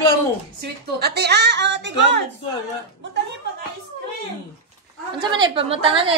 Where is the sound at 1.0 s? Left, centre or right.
Right.